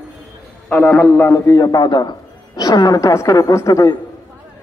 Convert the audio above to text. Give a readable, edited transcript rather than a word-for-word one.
আলা মান লা নাবিয়্যা বাদা। সম্মানিত আজকের উপস্থিতি।